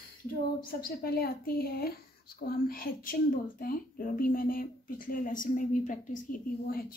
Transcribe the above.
जो सबसे पहले आती है उसको हम हैचिंग बोलते हैं। जो भी मैंने पिछले लेसन में भी प्रैक्टिस की थी वो हैचिंग।